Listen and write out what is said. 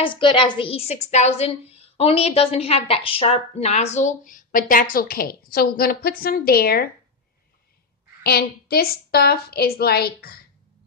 As good as the E6000, only it doesn't have that sharp nozzle, but that's okay. So we're going to put some there. And this stuff is like